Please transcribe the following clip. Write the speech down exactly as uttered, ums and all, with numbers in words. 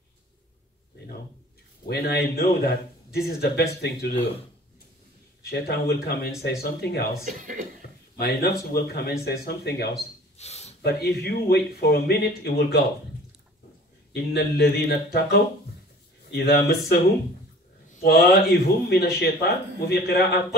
You know, when I know that this is the best thing to do, Shaitan will come and say something else. My nafs will come and say something else. But if you wait for a minute, it will go. إن الذين اتقوا إذا مسهم طائف من الشيطان وفي قراءة.